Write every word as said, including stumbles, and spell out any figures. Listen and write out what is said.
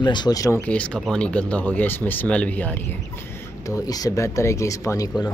मैं सोच रहा हूँ कि इसका पानी गंदा हो गया, इसमें स्मेल भी आ रही है, तो इससे बेहतर है कि इस पानी को ना।